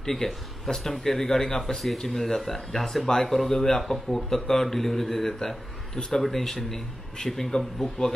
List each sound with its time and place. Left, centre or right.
0.0 s speech: centre